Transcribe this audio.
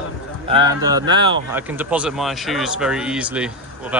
And now I can deposit my shoes very easily without